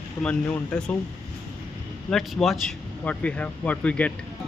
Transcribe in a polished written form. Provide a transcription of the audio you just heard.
అన్నీ ఉంటాయి. So let's watch what we have, what we get.